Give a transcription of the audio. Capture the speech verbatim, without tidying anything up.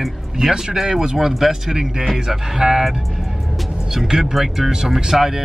And yesterday was one of the best hitting days I've had. Some good breakthroughs, so I'm excited.